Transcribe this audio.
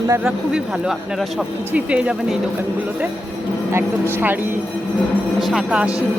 দোকানদাররা খুবই ভালো, আপনারা সব কিছুই পেয়ে যাবেন এই দোকানগুলোতে। একদম শাড়ি, শাঁখা, সিঁদুর।